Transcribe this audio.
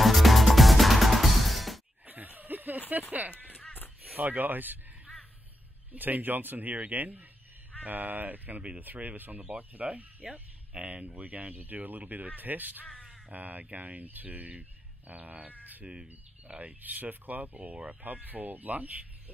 Hi guys, Team Johnson here again. It's going to be the three of us on the bike today. Yep. And we're going to do a little bit of a test, going to a surf club or a pub for lunch.